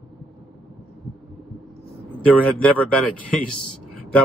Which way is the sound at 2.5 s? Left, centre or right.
Centre.